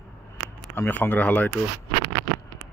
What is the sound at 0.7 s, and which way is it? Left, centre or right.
Speech, left.